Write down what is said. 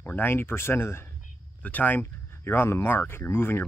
Or 90% of the time you're on the mark, you're moving your